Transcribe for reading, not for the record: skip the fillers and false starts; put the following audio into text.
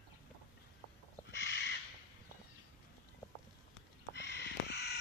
(no speech)